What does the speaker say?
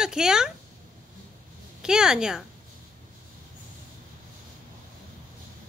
개야? 개 아니야.